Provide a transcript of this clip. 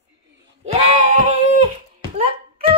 Yay! Look.